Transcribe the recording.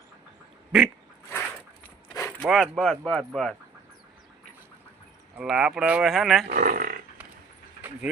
બસ બસ બસ બસ. એટલે આપણે હવે હે ને.